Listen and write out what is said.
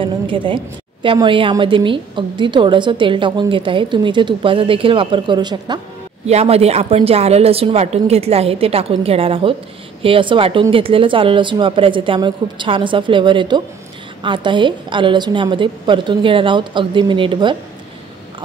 बनवून घेत आहे, त्यामुळे यामध्ये मी अगदी थोडंसं तेल टाकून घेत आहे. तुम्ही इथे तुपाचा देखील वापर करू शकता. यामध्ये आपण जे आलं लसूण वाटून घेतलं आहे ते टाकून घेणार आहोत. हे असं वाटून घेतलेलंच आलं लसूण वापरायचं, त्यामुळे खूप छान असा फ्लेवर येतो. आता हे आलं लसूण यामध्ये परतून घेणार आहोत अगदी मिनिटभर.